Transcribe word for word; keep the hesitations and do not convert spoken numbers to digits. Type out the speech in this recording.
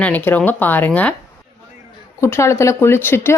நினைக்கிறவங்க பாருங்கள். குற்றாலத்தில் குளிச்சுட்டு.